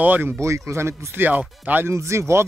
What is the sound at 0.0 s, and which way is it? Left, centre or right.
Speech, right.